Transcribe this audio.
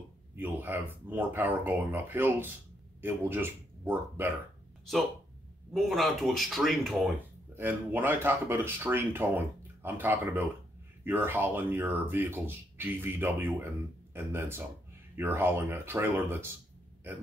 You'll have more power going up hills. It will just work better. So moving on to extreme towing. And when I talk about extreme towing, I'm talking about you're hauling your vehicle's GVW and then some. You're hauling a trailer that's at